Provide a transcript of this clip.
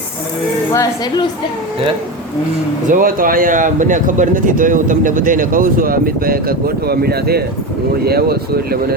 બસ એટલું જ તે. હે, જોવો તો અહીંયા મને ખબર નથી તો હું તમને બધાને કહું છું, અમિતભાઈ કંઈક ગોઠવા મળ્યા છે. હું અહીંયા આવ્યો છું એટલે મને.